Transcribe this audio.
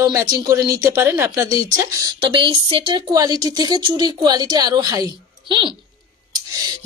Matching করে নিতে পারেন, আপনাদের ইচ্ছা। তবে এই সেটের কোয়ালিটি থেকে চুড়ির কোয়ালিটি আরো হাই।